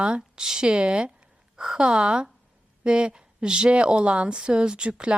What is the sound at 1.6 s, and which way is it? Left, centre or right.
Speech, centre.